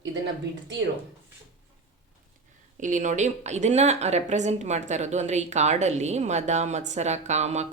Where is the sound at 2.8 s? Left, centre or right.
Right.